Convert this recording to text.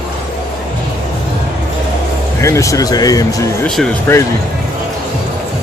And this shit is an AMG. This shit is crazy.